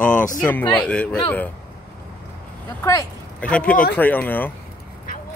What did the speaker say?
Similar like that right there. The crate. I can't put no crate on now.